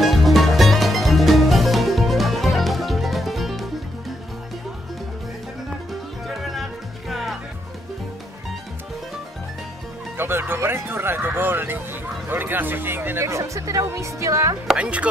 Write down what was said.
To byl dobrý turnaj, to bylo lidí. Tolik nás ještě nikdy nebylo. Jak jsem se teda umístila? Aničko,